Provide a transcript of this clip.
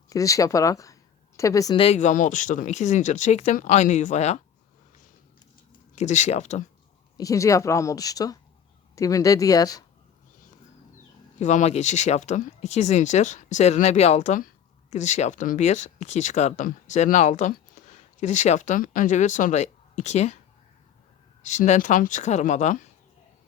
Giriş yaparak tepesinde yuvamı oluşturdum. İki zincir çektim. Aynı yuvaya giriş yaptım. İkinci yaprağım oluştu. Dibinde diğer yuvama geçiş yaptım. İki zincir üzerine bir aldım. Giriş yaptım. 1, 2 çıkardım. Üzerine aldım. Giriş yaptım. Önce bir, sonra 2. İçinden tam çıkarmadan.